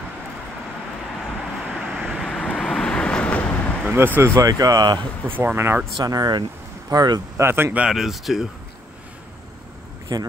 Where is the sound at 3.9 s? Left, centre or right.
Right.